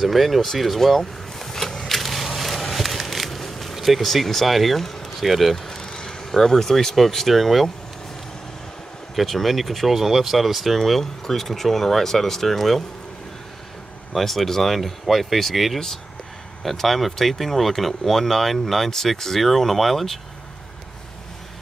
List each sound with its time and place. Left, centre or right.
0.0 s speech: centre
1.8 s a sound: centre
5.2 s speech: centre
5.6 s vehicle: centre
5.9 s vehicle: left
7.0 s speech: centre
9.1 s speech: centre
10.8 s speech: centre
14.1 s speech: centre
18.9 s speech: centre